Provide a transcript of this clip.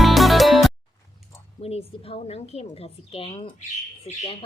มื้อนี้สิเผาหนังเค็มค่ะ สิแกง